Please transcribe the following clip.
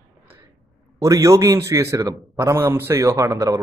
ஒரு யோகியின் சுயசரிதம், பரமஹம்ச யோகானந்தர்.